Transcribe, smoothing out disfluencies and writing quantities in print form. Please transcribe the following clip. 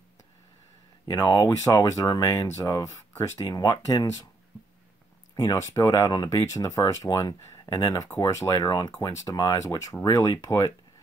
You know, all we saw was the remains of Christine Watkins, you know, spilled out on the beach in the first one. And then, of course, later on, Quint's demise, which really put